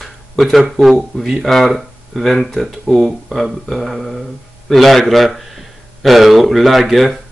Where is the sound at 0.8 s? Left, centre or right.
Centre.